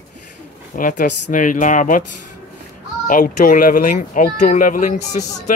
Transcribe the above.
Letesz négy lábat. Auto leveling system.